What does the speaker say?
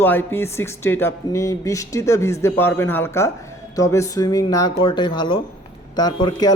IP68, আপনি বৃষ্টিতে ভিজতে পারবেন হালকা, তবে সুইমিং না করাটাই ভালো। তারপর।